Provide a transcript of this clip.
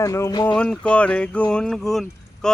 মন করে গুনগুন।